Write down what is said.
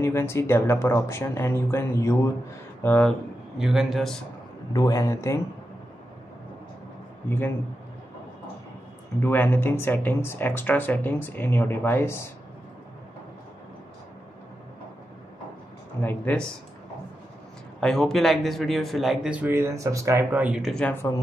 You can see developer option, and you can use, you can just do anything. You can do anything, settings, extra settings in your device like this. I hope you like this video. If you like this video, then subscribe to our YouTube channel for more.